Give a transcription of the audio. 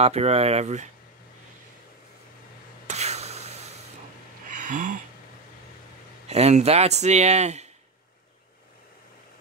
Copyright. And that's the end.